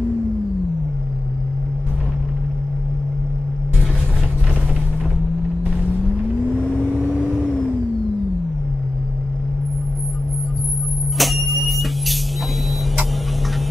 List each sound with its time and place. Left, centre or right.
6.5 s vehicle: left
7.2 s vehicle: centre
11.1 s music: centre